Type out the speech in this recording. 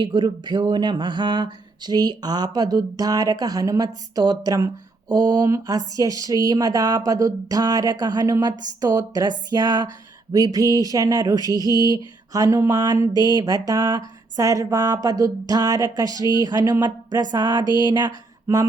గురుభ్యో నమః. శ్రీ ఆపదుద్ధారక హనుమత్స్తోత్రం. ఓం అస్య శ్రీమదాపదుద్ధారక హనుమత్స్తోత్రస్య విభీషణ ఋషిః హనుమాన్ దేవత సర్వాపదుద్ధారక శ్రీ హనుమత్ప్రసాదేన మమ.